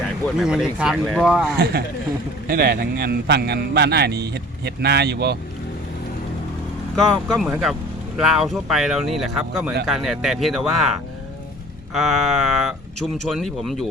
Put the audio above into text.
พูด มีหยัง ไม่ได้ จะถาม เสียงเลย อีกบ่ ให้แต่ทางอันฝั่งอันบ้านอ้ายนี่เฮ็ดนาอยู่บ่ ก็เหมือนกับลาวทั่วไปเรานี่แหละครับ ก็เหมือนกันเนี่ยแต่เพียงแต่ว่าชุมชนที่ผมอยู่